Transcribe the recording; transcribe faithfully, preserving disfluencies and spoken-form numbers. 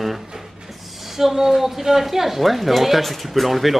Sur mon truc à maquillage. Ouais, l'avantage c'est que tu peux l'enlever.